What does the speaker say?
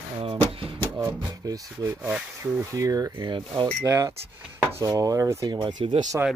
Up, basically up through here and out that. So everything went through this side.